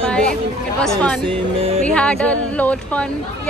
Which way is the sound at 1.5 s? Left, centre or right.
Centre.